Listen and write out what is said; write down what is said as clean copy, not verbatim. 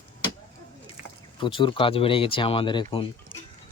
প্রচুর কাজ বেড়ে গেছে আমাদের এখন।